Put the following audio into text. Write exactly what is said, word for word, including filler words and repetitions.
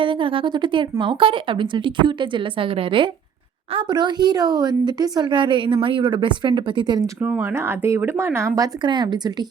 எதுங்கிறக்காக தொட்டுட்டே இருக்கணுமா, உட்காரு அப்படின்னு சொல்லிட்டு க்யூட்டாக ஜெல்லஸ் ஆகுறாரு. அப்புறம் ஹீரோ வந்துட்டு சொல்கிறாரு, இந்த மாதிரி இவளோட பெஸ்ட் ஃப்ரெண்டை பற்றி தெரிஞ்சுக்கணும், ஆனால் அதை விடுமா நான் பார்த்துக்கிறேன் அப்படின்னு சொல்லிட்டு.